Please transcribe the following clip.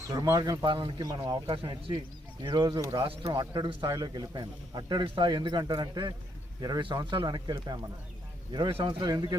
దుర్మార్గం పాలనకి మనం అవకాశం ఇచ్చి ఈరోజు రాష్ట్రం అట్టడుగు స్థాయిలోకి వెళ్ళిపోయింది. అట్టడుగు స్థాయి ఎందుకంటానంటే 20 సంవత్సరాలు వెనక్కి వెళ్ళిపోయాం మనం. 20 సంవత్సరాలు ఎందుకు?